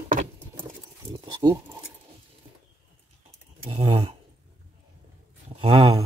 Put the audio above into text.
Lepas ku.